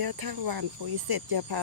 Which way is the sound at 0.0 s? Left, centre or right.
Right.